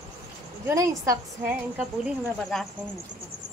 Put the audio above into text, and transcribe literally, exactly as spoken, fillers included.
जो ना ये शख्स है, इनका बोली हमें बर्दाश्त नहीं होती।